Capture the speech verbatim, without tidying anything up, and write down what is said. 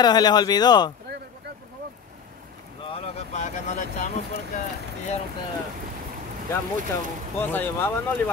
Se les olvidó. Tráigame el guacal, por favor. No, lo que pasa es que no le echamos porque dijeron que ya muchas cosas llevaban, no le iba.